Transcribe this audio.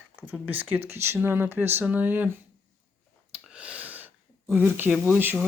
Тут без скидки ціна написана є. Огірки були сьогодні.